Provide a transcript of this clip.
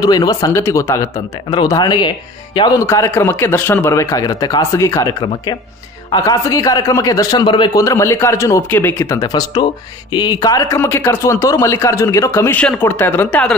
ಎನ್ನುವ ಸಂಗತಿ ಗೊತ್ತಾಗುತ್ತಂತೆ. ಅಂದ್ರೆ ಉದಾಹರಣೆಗೆ ಯಾವುದೊಂದು ಕಾರ್ಯಕ್ರಮಕ್ಕೆ ದರ್ಶನ್ ಬರಬೇಕಾಗಿರುತ್ತೆ, ಖಾಸಗಿ ಕಾರ್ಯಕ್ರಮಕ್ಕೆ. ಆ ಖಾಸಗಿ ಕಾರ್ಯಕ್ರಮಕ್ಕೆ ದರ್ಶನ್ ಬರಬೇಕು ಅಂದ್ರೆ ಮಲ್ಲಿಕಾರ್ಜುನ್ ಒಪ್ಪಿಗೆ ಬೇಕಿತ್ತಂತೆ. ಫಸ್ಟು ಈ ಕಾರ್ಯಕ್ರಮಕ್ಕೆ ಕರೆಸುವಂಥವ್ರು ಮಲ್ಲಿಕಾರ್ಜುನ್ಗೇನೋ ಕಮಿಷನ್ ಕೊಡ್ತಾ ಇದ್ರಂತೆ. ಆದ್ರೆ